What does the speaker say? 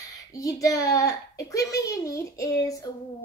The equipment you need is